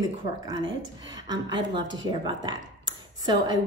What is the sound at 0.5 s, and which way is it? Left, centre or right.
Speech, centre.